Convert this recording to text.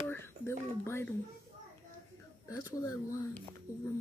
They will bite them. That's what I learned over.